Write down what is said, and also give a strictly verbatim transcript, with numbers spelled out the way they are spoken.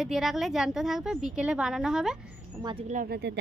দিয়ে রাখলে জ্যান্ত থাকবে, বিকেলে বানানো হবে। মাছগুলো আপনাদের।